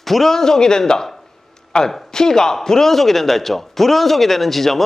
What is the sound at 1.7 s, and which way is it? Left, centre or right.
Speech, left.